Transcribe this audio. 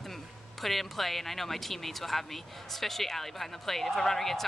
Put it in play, and I know my teammates will have me, especially Allie behind the plate. If a runner gets